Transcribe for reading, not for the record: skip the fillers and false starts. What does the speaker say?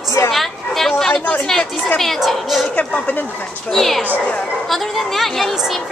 So that kind of puts him at a disadvantage. Yeah, he kept bumping into things. But yeah. Other than that, yeah, he seemed